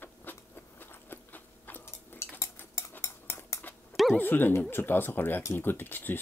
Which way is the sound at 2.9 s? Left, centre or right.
Left.